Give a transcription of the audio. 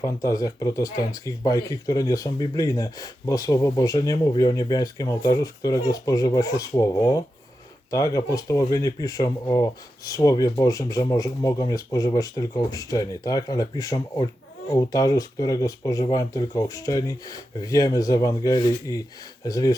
Fantazjach protestanckich, bajki, które nie są biblijne, bo Słowo Boże nie mówi o niebiańskim ołtarzu, z którego spożywa się Słowo. Tak, apostołowie nie piszą o Słowie Bożym, że mogą je spożywać tylko ochrzczeni, tak, ale piszą o ołtarzu, z którego spożywają tylko ochrzczeni. Wiemy z Ewangelii i z